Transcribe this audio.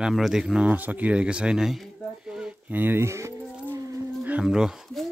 राम्रो देख्न सकिरहेको छैन है। यहाँनिर हाम्रो।